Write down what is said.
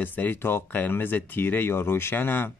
خاکستری تا قرمز تیره یا روشنه.